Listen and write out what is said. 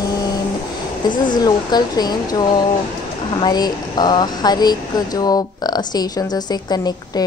This is local train जो हमारे हर एक जो स्टेशन से कनेक्टेड।